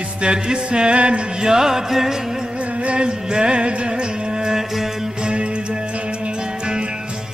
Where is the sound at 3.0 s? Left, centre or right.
Right.